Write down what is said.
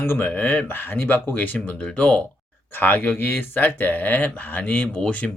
현금을 많이 받고 계신 분들도 가격이 쌀 때 많이 모으신